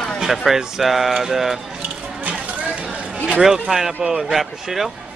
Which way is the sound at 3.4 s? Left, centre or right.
Centre.